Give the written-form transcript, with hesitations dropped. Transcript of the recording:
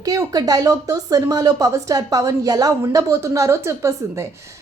ఒకే ఒక్క డైలాగ్తో సినిమాలో power star Pawan ఎలా ఉండబోతున్నారో చెప్పేసింది.